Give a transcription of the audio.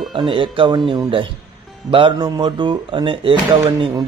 અને 51ની ઊંડાઈ, 12નું મોઢું અને 51ની ઊંડાઈ.